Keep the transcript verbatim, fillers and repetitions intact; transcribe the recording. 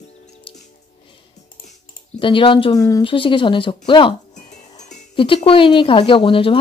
일단 이런 좀 소식이 전해졌고요. 비트코인이 가격 오늘 좀